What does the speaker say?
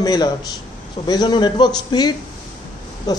Mail alerts. So based on your network speed, the